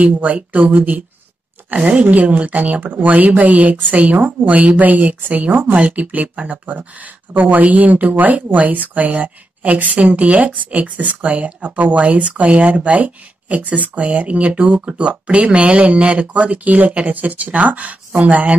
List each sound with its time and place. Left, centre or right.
0.0 s a woman's voice: right
5.8 s a woman's voice: right